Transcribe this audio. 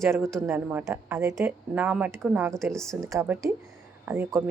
జరుగుతుందన్నమాట. అదైతే నా మటుకు నాకు తెలుస్తుంది కాబట్టి అది ఒక.